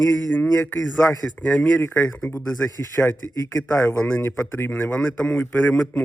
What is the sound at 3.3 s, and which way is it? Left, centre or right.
Speech, left.